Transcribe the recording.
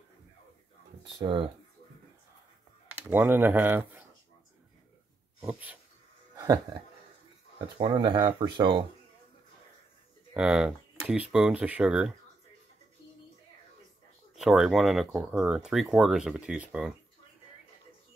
It's 1.5. Whoops. That's 1.5 or so teaspoons of sugar. Sorry, 1 1/4 or 3/4 of a teaspoon.